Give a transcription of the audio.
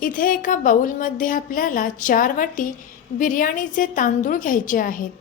इथे एका बाउलमध्ये आपल्याला 4 वाटी बिर्याणीचे तांदूळ घ्यायचे आहेत.